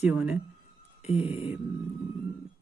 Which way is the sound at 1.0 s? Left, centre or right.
Left.